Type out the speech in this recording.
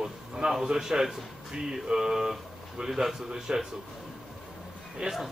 Нам возвращается при валидации возвращается response.